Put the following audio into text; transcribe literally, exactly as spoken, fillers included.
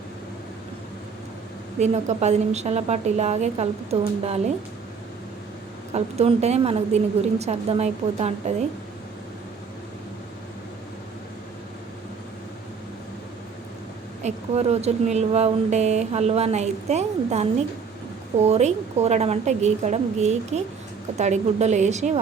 దీన్ని ఒక పది నిమిషాల పాటు ఇలాగే కలుపుతూ ఉండాలి. కలుపుతూ ఉంటేనే మనకు దీని గురించి అర్థమైపోతూ ఉంటుంది. ఎక్కువ రోజులు నిల్వ ఉండే హల్వానైతే దాన్ని కోరి, కోరడం అంటే గీకడం, గీకి ఒక తడిగుడ్డలు వేసి.